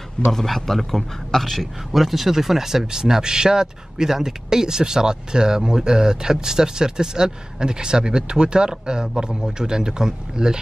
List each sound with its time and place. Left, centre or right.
0.3 s a man's voice: centre; by 10.6 s right